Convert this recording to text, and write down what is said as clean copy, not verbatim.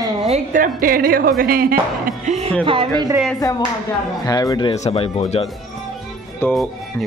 एक तरफ टेढ़े हो गए हैं। हैवी ड्रेस है बहुत ज्यादा। हैवी ड्रेस है भाई बहुत ज़्यादा। तो।